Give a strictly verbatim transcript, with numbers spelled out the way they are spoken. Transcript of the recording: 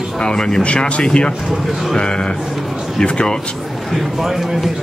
Aluminium chassis here. Uh, you've got